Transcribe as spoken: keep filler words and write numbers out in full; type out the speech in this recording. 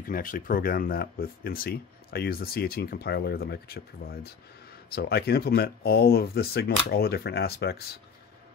You can actually program that with in C. I use the C eighteen compiler that Microchip provides. So I can implement all of this signal for all the different aspects.